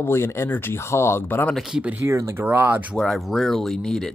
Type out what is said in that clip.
Probably an energy hog, but I'm going to keep it here in the garage where I rarely need it.